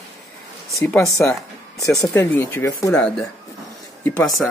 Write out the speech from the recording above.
Se essa telinha tiver furada e passar